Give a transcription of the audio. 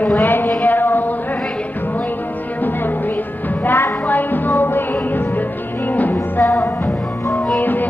When you get older, you cling to your memories. That's why he's always repeating himself. Is it